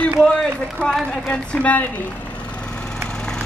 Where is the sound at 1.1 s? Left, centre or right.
Left.